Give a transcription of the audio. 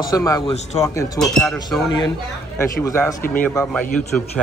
Awesome. I was talking to a Patersonian and she was asking me about my YouTube channel.